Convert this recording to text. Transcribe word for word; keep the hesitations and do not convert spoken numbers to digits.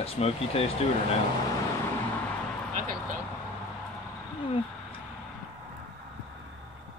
That smoky taste to it or no? I think so. Mm.